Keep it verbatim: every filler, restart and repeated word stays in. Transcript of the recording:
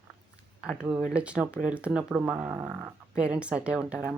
అటు వెళ్ళొచ్చినప్పుడు, వెళ్తున్నప్పుడు మా పేరెంట్స్ అటే ఉంటారు.